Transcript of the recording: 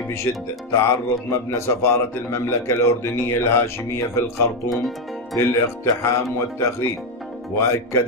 بشدة تعرض مبنى سفارة المملكة الأردنية الهاشمية في الخرطوم للاقتحام والتخريب. وأكد.